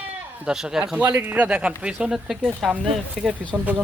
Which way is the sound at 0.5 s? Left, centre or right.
Centre.